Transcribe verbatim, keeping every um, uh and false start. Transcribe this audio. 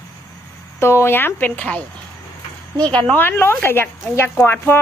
โตย้ำเป็นไข่ นี่ก็นอนลงก็อยากอยากกอดพ่อ